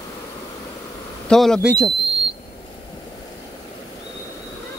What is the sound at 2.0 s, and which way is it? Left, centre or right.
Whistle, right.